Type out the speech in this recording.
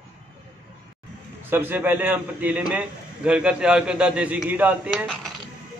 सबसे पहले हम पतीले में घर का तैयार करदा देसी घी डालते हैं।